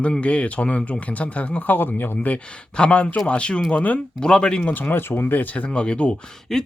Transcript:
게 저는 좀 괜찮다 생각하거든요. 근데 다만 좀 아쉬운 거는 무라벨인 건 정말 좋은데 제 생각에도